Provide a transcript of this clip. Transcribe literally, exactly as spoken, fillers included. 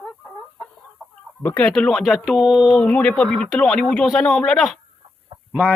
Bekas telur jatuh, nu depa pergi telur di ujung sana pula dah.